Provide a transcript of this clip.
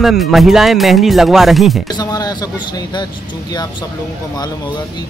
में महिलाएं मेहंदी लगवा रही हैं। हमारा ऐसा कुछ नहीं था, चूँकि आप सब लोगों को मालूम होगा कि।